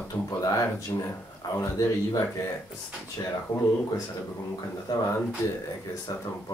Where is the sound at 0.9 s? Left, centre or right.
Left.